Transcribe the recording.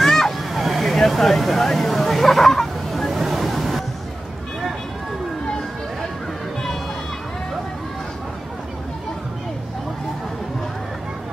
Queria sair, saiu.